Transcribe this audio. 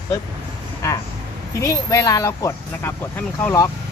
ปึ๊บ ทีนี้เวลาเรากดนะครับ กดให้มันเข้าล็อก